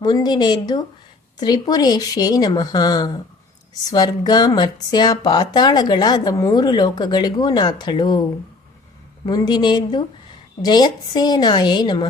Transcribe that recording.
ಮುಂದಿನೆಯದ್ದು ತ್ರಿಪುರೇಶ್ಯೈ ನಮಃ. ಸ್ವರ್ಗ, ಮತ್ಸ್ಯ, ಪಾತಾಳಗಳಾದ ಮೂರು ಲೋಕಗಳಿಗೂ ನಾಥಳು. ಮುಂದಿನೆಯದ್ದು ಜಯತ್ಸೇನಾಯೈ ನಮಃ.